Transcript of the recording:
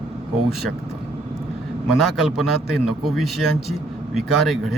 होऊ शकतं. मना कल्पना ते नको विषयांची, विकारे घडे.